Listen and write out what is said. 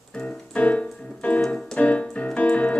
(no speech)